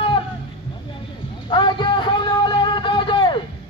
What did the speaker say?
आगे सामने वाले आ जाए।